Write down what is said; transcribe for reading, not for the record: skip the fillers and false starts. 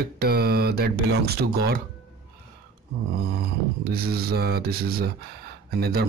That belongs to Gaur. This is another.